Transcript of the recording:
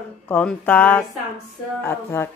Contact Samsung. At